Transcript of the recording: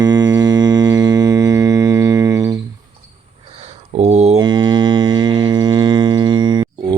ওং।